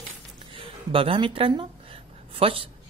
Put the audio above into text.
बघा मित्रांनो, फर्स्ट.